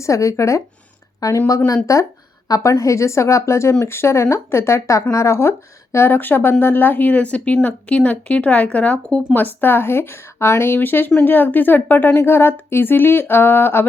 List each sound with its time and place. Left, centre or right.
0.0 s a woman's voice: left; by 9.2 s centre
9.3 s a woman's voice: left